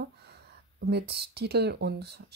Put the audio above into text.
Mit Titel und